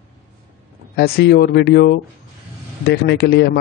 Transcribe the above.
ऐसी और वीडियो देखने के लिए हमारे।